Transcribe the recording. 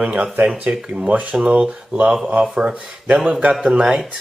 Authentic, emotional love offer. Then we've got the Knight.